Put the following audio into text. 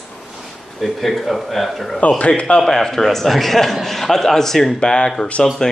They pick up after us. Oh, pick up after us. Okay. I was hearing back or something.